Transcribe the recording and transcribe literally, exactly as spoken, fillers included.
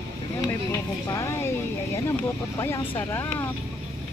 Ayan, may buko pie. Ayan ang buko pie. Ang sarap.